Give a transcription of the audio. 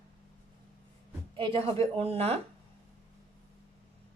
এটা হবে ওড়না।